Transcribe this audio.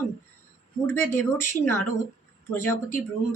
পূর্বে দেবর্ষি নারদ প্রজাপতি ব্রহ্মা।